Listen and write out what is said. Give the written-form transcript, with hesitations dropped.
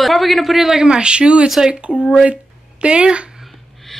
Probably gonna put it like in my shoe. It's like right there.